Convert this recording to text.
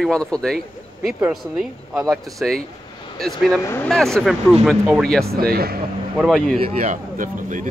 Wonderful day. Me personally, I'd like to say it's been a massive improvement over yesterday. What about you? Yeah, definitely.